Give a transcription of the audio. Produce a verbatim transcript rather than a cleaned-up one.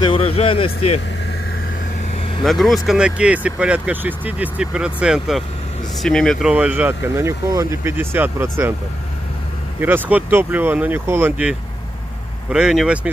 Урожайности. Нагрузка на кейсе порядка шестидесяти процентов с семиметровой жаткой, на Нью-Холланде пятьдесят процентов. И расход топлива на Нью-Холланде в районе восьми.